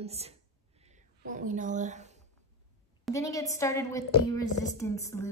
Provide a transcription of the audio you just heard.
Won't we, Nala? I'm gonna get started with the resistance loop.